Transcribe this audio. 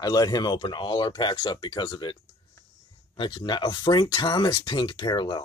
I let him open all our packs up because of it. I could not. A Frank Thomas pink parallel.